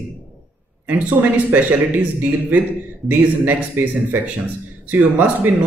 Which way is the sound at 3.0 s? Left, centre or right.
Right.